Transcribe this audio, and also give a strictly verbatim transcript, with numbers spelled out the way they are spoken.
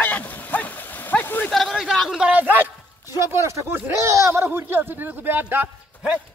চুরি করে করে আগুন ধরায় যায়, সব নষ্ট করছে রে আমার হুড়কি আছে রে বেডটা। হ্যাঁ।